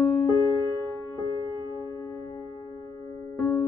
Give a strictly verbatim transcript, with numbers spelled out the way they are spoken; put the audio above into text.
(no speech)